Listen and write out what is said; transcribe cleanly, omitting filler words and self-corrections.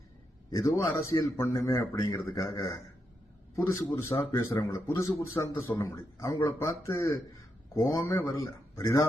ஏதோ அரசியல் பண்ணுமே அப்படிங்கிறதுக்காக புதுசு புதுசா பேசுறவங்கள புதுசு புதுசான்னு தான் சொல்ல முடியும். அவங்கள பார்த்து கோவமே வரல.